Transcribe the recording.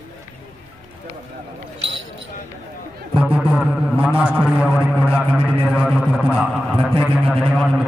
ప్రొద్దుటూరు మన్నా studio వారికి కూడా committee నిర్వాహకుల తరఫున ప్రత్యేకంగా ధన్యవాదాలు.